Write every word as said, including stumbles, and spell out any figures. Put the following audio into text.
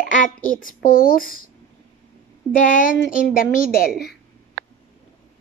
At its poles, then in the middle.